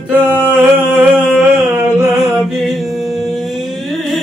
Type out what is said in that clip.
Ταλαβή.